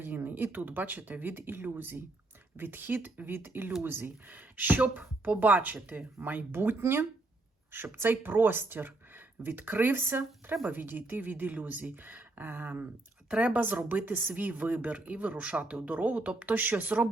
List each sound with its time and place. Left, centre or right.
0.0 s speech: right
13.3 s speech: right